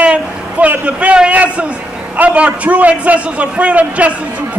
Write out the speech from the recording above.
For the very essence of our true existence of freedom, justice, and